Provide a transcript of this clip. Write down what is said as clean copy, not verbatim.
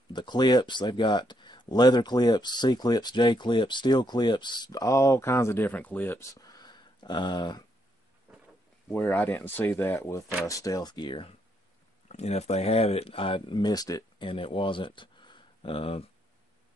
The clips, they've got leather clips, C-clips, J-clips, steel clips, all kinds of different clips, where I didn't see that with StealthGear. And if they have it, I missed it, and it wasn't